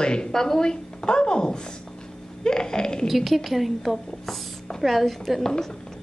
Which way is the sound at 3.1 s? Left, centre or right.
Centre.